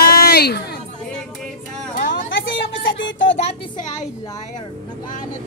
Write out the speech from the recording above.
Ay! Oh, kasi yung isa dito, dati si Aylar. Nag-ano.